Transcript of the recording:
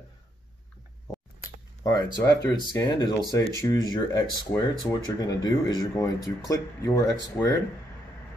All right, so after it's scanned, it'll say choose your X squared. So what you're gonna do is you're going to click your X squared.